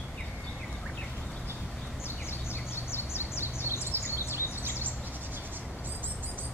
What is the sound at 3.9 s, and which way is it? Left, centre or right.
Bird, right.